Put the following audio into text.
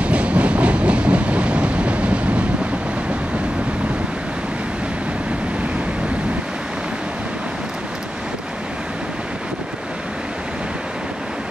(no speech)